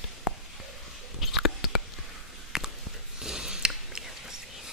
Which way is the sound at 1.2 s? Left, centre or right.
Left.